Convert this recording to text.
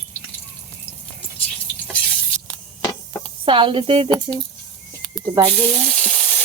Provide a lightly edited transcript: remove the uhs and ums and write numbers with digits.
চাল দিতে দিতেছি, একটু বাগিয়ে নিয়ে।